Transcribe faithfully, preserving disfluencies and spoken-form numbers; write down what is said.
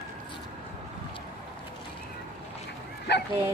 Okay.